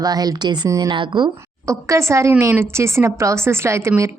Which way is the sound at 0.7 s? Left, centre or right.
Right.